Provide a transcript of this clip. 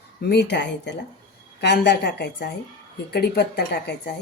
मीठ आहे त्याला, कांदा टाकायचा आहे, हे कढीपत्ता टाकायचा आहे.